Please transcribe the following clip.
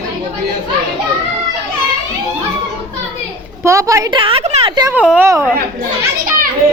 పో పో, ఇటు రాకమా, అటే పో.